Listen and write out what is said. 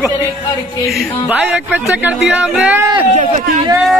भाई एक पे चेक कर दिया हमने। जैसे कि ये।